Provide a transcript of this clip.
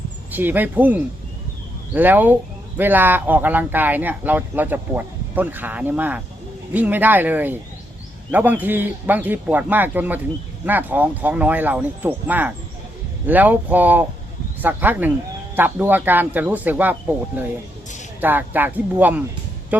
ฉี่ไม่พุ่ง แล้วเวลาออกกำลังกายเนี่ยเราจะปวดต้นขาเนี่ยมาก วิ่งไม่ได้เลย แล้วบางทีปวดมากจนมาถึงหน้าท้องท้องน้อยเรานี่จุกมาก แล้วพอสักพักหนึ่งจับดูอาการจะรู้สึกว่าปูดเลย จากที่บวมจน